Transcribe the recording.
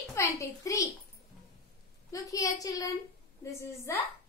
23. Look here children, this is the